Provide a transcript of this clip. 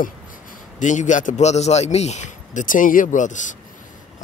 Then you got the brothers like me, the 10-year brothers.